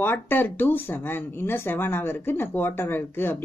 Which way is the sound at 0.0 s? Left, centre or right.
Left.